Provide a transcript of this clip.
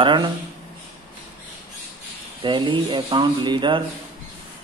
Delhi account leader.